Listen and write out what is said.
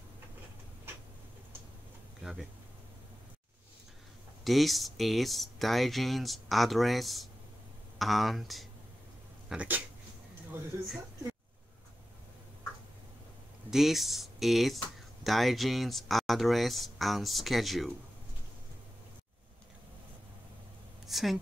やべ。This is Daijin's address and なんだっけ。This is Daijin's address and schedule. Thank